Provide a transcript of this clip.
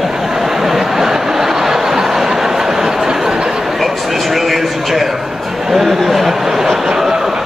Folks, this really is a jam.